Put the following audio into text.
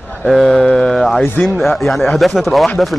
عايزين يعني أهدافنا تبقى واحدة في.